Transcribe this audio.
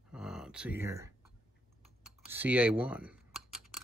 Let's see here. CA1.